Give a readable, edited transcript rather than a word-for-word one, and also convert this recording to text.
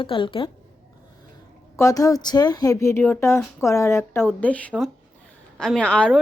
কালকে। কথা হচ্ছে, এই ভিডিওটা করার একটা উদ্দেশ্য, আমি আরও।